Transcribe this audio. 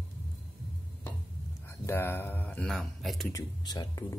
Ada 6, 7. 1,